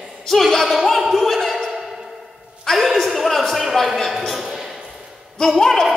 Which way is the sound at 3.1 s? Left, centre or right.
Centre.